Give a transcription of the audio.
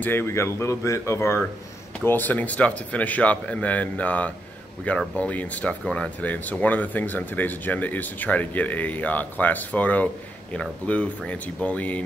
Day we got a little bit of our goal setting stuff to finish up, and then we got our bullying stuff going on today. And so one of the things on today's agenda is to try to get a class photo in our blue for anti-bullying.